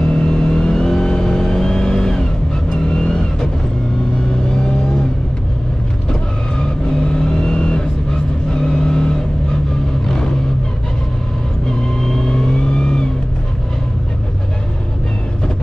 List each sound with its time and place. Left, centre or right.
0.0 s vehicle: left
6.6 s vehicle: centre
12.0 s vehicle: centre